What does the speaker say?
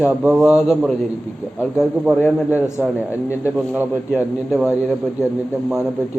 അപവാദം പ്രചരിപ്പിക്കുക. ആൾക്കാർക്ക് പറയാൻ നല്ല രസമാണ്, അന്യന്റെ പെങ്ങളെ പറ്റി, അന്യന്റെ ഭാര്യനെ പറ്റി, അന്യന്റെ ഉമ്മാനെ പറ്റി.